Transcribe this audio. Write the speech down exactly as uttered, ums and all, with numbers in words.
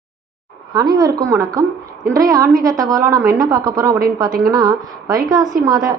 அனைவருக்கும் வணக்கம். இன்றைய ஆன்மீக தகவலாக நம்ம என்ன பார்க்க போகிறோம் அப்படின்னு பார்த்தீங்கன்னா, வைகாசி மாத.